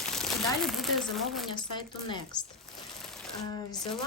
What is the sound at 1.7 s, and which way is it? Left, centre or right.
Speech, centre.